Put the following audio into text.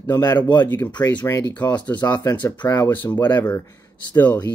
No matter what, you can praise Randy Costa's offensive prowess and whatever. Still, he